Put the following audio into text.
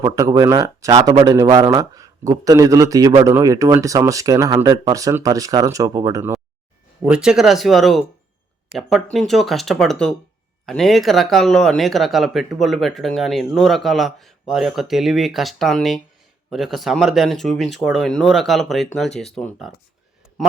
పుట్టకపోయినా చేతబడి నివారణ, గుప్త నిధులు తీయబడును. ఎటువంటి సమస్యకైనా 100% పరిష్కారం చూపబడును. వృశ్చిక రాశి వారు ఎప్పటి నుంచో కష్టపడుతూ అనేక రకాల్లో అనేక రకాల పెట్టుబడులు పెట్టడం కానీ, ఎన్నో రకాల వారి యొక్క తెలివి, కష్టాన్ని, వారి యొక్క సామర్థ్యాన్ని చూపించుకోవడం, ఎన్నో రకాల ప్రయత్నాలు చేస్తూ ఉంటారు.